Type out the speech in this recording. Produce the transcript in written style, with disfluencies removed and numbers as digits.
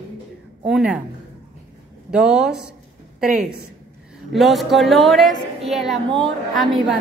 Una, dos, tres. Los colores y el amor a mi bandera.